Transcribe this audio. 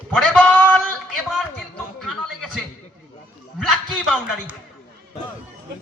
পরের বল, এবার কিন্তু কানা লেগেছে, লাকি বাউন্ডারি।